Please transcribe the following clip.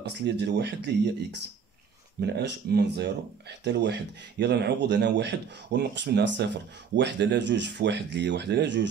الأصلية ديال واحد اللي هي x، من اش؟ من zéro حتى لواحد. يلا نعوض هنا واحد ونقص منها صفر. واحد على جوج في واحد اللي هي واحد على جوج.